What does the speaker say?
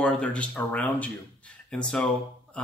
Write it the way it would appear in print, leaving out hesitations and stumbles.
They're just around you. And so